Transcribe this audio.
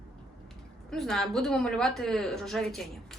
Не знаю, будемо малювати рожеві тіні.